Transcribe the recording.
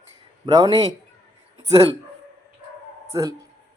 Brownie, चल चल.